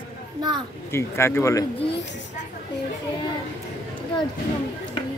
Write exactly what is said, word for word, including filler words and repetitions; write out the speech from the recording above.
না। কি কাকে বলে?